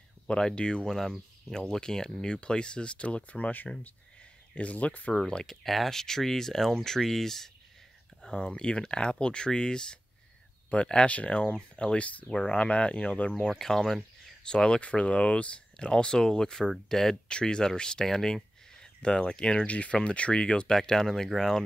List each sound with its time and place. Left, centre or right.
0.3 s speech: left
2.2 s speech: left
5.3 s speech: centre
8.2 s speech: left
10.7 s speech: left
12.3 s speech: centre
12.5 s speech: left
13.3 s speech: centre
14.4 s speech: left
17.3 s speech: left
20.7 s speech: centre